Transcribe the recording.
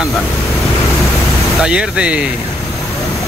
Taller de